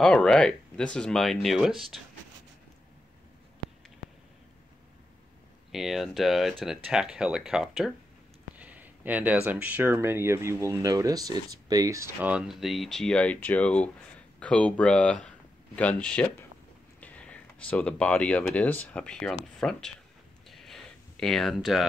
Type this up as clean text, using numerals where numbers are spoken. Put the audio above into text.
All right, this is my newest, and it's an attack helicopter. And as I'm sure many of you will notice, it's based on the G.I. Joe Cobra gunship. So the body of it is up here on the front. And